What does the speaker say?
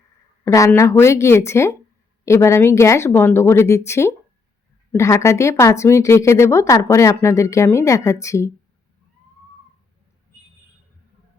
রান্না হয়ে গিয়েছে। এবার আমি গ্যাস বন্ধ করে দিচ্ছি। ঢাকা দিয়ে 5 মিনিট রেখে দেব, তারপরে আপনাদেরকে আমি দেখাচ্ছি।